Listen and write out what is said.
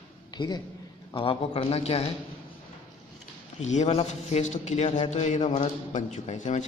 ठीक है। अब आपको करना क्या है, ये वाला फेस तो क्लियर है, तो ये तो हमारा बन चुका है, इसे मैं।